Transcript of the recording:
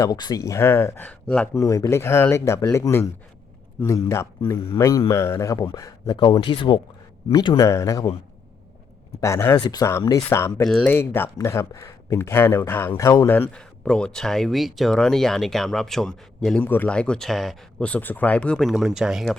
บ6 4 5 หลักหน่วยเป็นเลข 5 เลขดับเป็นเลข 1 1 ดับ 1 ไม่มานะครับผม แล้วก็วันที่ 16 มิถุนายนนะครับผม 8 5 13 ได้ 3 เป็นเลขดับนะครับ เป็นแค่แนวทางเท่านั้น โปรดใช้วิจารณญาณในการรับชม อย่าลืมกดไลค์ กดแชร์ กด Subscribe เพื่อเป็นกำลังใจให้กับ